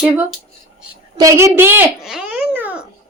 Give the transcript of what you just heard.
ఇవ్వు, తెగిద్ది.